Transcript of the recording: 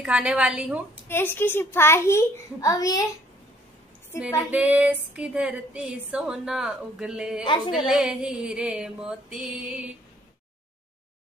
दिखाने वाली हूँ। देश की सिपाही। अब ये मेरे देश की धरती सोना उगले उगले हीरे मोती।